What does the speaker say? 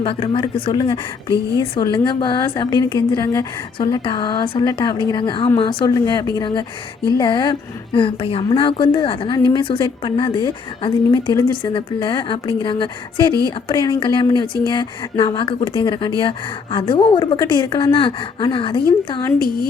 பார்க்குற மாதிரி இருக்குது, சொல்லுங்கள் ப்ளீஸ் சொல்லுங்கள் பாஸ் அப்படின்னு கெஞ்சுறாங்க. சொல்லட்டா சொல்லட்டா அப்படிங்கிறாங்க. ஆமாம் சொல்லுங்கள் அப்படிங்கிறாங்க. இல்லை இப்போ யமுனாவுக்கு வந்து அதெல்லாம் இனிமேல் சூசைட் பண்ணாது, அது இனிமேல் தெளிஞ்சிருச்சு அந்த பிள்ளை அப்படிங்கிறாங்க. சரி அப்புறம் எனக்கு கல்யாணம் பண்ணி வச்சிங்க, நான் வாக்கு கொடுத்தேங்கிறக்காண்டியா? அதுவும் ஒரு பக்கத்து இருக்கலாம் தான், ஆனால் அதையும் தாண்டி.